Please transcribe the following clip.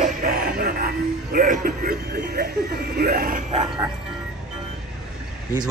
He's